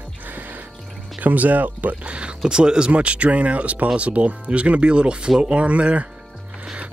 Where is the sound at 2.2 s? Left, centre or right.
Centre.